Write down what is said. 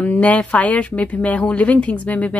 मैं फायर में भी मैं हूँ, लिविंग थिंग्स में भी।